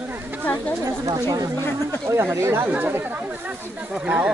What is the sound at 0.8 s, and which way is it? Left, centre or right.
Speech, right.